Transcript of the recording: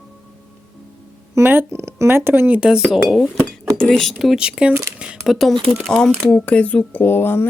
Метронідазол, дві штучки. Потім тут ампулки з уколами.